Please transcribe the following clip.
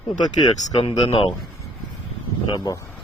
Ну, такий, як скандинав. Треба.